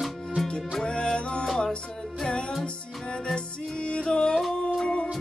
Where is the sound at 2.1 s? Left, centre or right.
Left.